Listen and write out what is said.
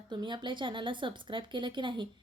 तुम्ही आपल्या चॅनलला सबस्क्राईब केलं की नाही?